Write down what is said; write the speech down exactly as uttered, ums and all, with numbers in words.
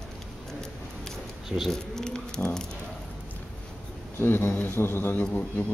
是不是？嗯，这些东西说实在又不又不。